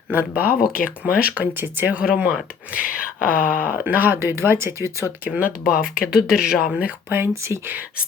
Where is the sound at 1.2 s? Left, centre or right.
Right.